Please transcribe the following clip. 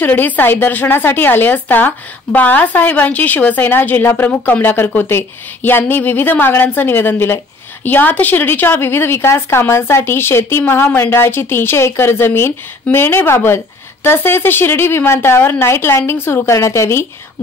शिर्डी साई दर्शनासाठी आले असता बाळासाहेबांची शिवसेना जिल्हाप्रमुख कमलाकर कोते यांनी विविध मागण्यांचं निवेदन दिलंय. यात शिर्डीच्या विविध विकास कामांसाठी शेती महामंडळाची 300 एकर जमीन मिळण्याबाबत तसेच शिर्डी विमानतळावर नाईट लँडिंग सुरू करण्यात यावी.